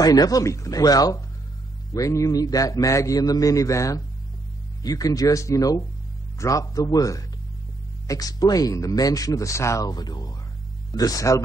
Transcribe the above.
I never meet the Major. Well, when you meet that Maggie in the minivan, you can just, you know, drop the word. Explain the mention of the Salvador. The Salvador?